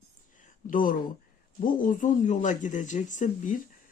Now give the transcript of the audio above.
Doğru. Bu uzun yola gideceksin bir.